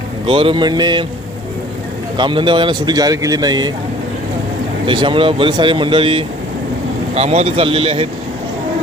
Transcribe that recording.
गव्हर्नमेंटने कामधंदेवाल्यांना सुट्टी जाहीर केली नाही, त्याच्यामुळं बरीच सारी मंडळी कामावर चाललेली आहेत.